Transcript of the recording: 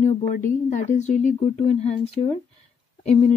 Your body, that is really good to enhance your immunity.